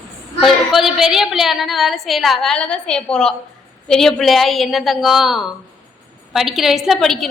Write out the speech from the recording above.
கொஞ்சம் பெரிய பிள்ளையானா வேலை செய்யலாம். வேலை தான் செய்ய போகிறோம். பெரிய பிள்ளையா என்ன தங்கம், படிக்கிற வயசில் படிக்கணும்.